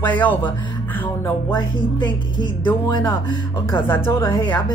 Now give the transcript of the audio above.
Way over. I don't know what he think he doing, because I told her, hey, I've been